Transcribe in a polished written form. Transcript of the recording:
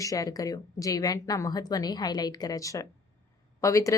Share કર્યો, જે ઇવેન્ટના મહત્વને હાઇલાઇટ કરે છે. પવિત્ર.